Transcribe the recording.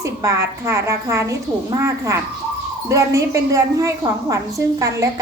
20 บาทค่ะ ราคานี้ถูกมากค่ะ เดือนนี้เป็นเดือนให้ของขวัญซึ่งกันและ